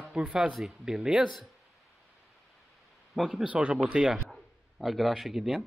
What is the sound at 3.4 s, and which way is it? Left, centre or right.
Speech, right.